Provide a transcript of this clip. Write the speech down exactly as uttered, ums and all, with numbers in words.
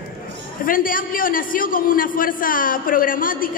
El Frente Amplio nació como una fuerza programática.